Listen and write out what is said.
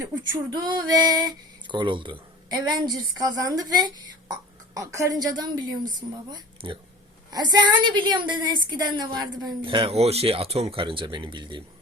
Uçurdu ve Gol oldu. Avengers kazandı ve karıncadan biliyor musun baba? Yok. Ha, sen hani biliyorum dedin, eskiden ne vardı ben biliyorum. He, o şey atom karınca benim bildiğim.